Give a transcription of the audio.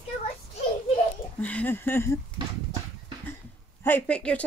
Go watch TV. Hey, pick your